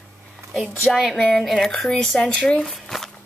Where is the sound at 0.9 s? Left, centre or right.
Centre.